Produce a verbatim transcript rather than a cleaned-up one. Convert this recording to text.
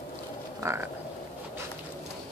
All right.